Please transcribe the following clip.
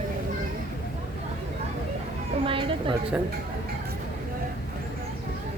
পাচ্ছেন।